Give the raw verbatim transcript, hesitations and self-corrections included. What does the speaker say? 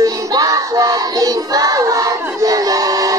Lean backward, lean forward to the left.